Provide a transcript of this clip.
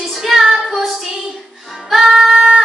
Światłości.